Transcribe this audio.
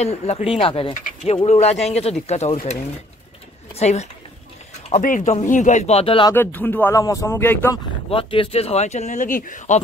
लकड़ी ना करें, ये उड़ उड़ा जाएंगे तो दिक्कत और करेंगे। सही बात। अबे एकदम ही गाइस बादल आ गए, धुंध वाला मौसम हो गया एकदम, बहुत तेज तेज हवाएं चलने लगी। और।